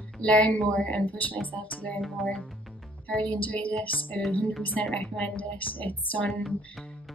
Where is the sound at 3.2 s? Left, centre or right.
Left.